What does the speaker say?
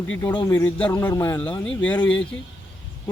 ఇటోడో మీరు ఇద్దరు ఉన్నారు మా అని వేరు చేసి.